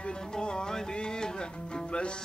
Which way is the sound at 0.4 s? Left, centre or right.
Left.